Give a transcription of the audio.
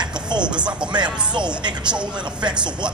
A fool, 'cause I'm a man with soul in control and effect, so what?